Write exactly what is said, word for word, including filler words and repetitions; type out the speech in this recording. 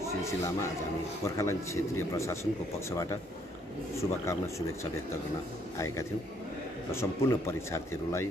सिलसिलामा आज हामी गोर्खाल्यान्ड क्षेत्रीय प्रशासनको पक्षबाट शुभकामना शुभेच्छा व्यक्त गर्न आएका थियौँ र सम्पूर्ण परीक्षार्थीहरूलाई।